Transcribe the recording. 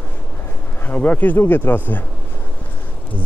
Albo jakieś długie trasy.